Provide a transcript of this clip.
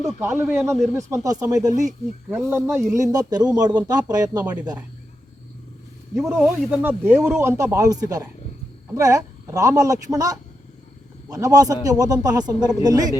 ಒಂದು ಕಾಲುವೆಯನ್ನು ನಿರ್ಮಿಸುವಂತಹ ಸಮಯದಲ್ಲಿ ಈ ಕಲ್ಲನ್ನ ಇಲ್ಲಿಂದ ತೆರವು ಮಾಡುವಂತಹ ಪ್ರಯತ್ನ ಮಾಡಿದ್ದಾರೆ. ಇವರು ಇದನ್ನ ದೇವರು ಅಂತ ಭಾವಿಸಿದ್ದಾರೆ. ಅಂದ್ರೆ ರಾಮ ಲಕ್ಷ್ಮಣ ವನವಾಸಕ್ಕೆ ಹೋದಂತಹ ಸಂದರ್ಭದಲ್ಲಿ.